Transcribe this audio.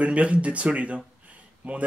Le mérite d'être solide, hein. Mon